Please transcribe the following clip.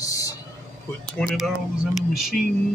Put $20 in the machine.